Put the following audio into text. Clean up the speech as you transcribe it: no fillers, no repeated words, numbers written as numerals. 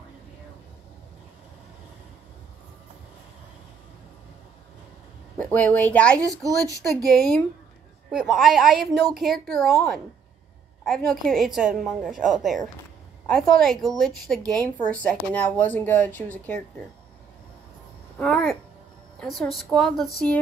Wait, wait, wait, did I just glitch the game? Wait, I have no character on. I have no character. It's Among Us. Oh, there. I thought I glitched the game for a second. I wasn't going to choose a character. Alright. That's our squad. Let's see.